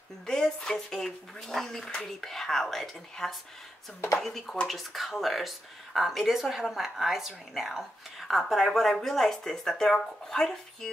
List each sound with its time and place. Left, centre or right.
0.3 s speech: centre